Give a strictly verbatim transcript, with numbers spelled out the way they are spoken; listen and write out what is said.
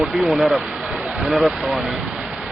મોટી હોનારત હોનારત થવાની.